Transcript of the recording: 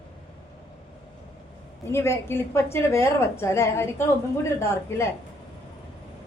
ഇനി കിളിപ്പച്ചയുടെ വേറെ പച്ച അല്ലേ? അതിനേക്കാൾ ഒന്നും കൂടി ഡാർക്ക് അല്ലേ?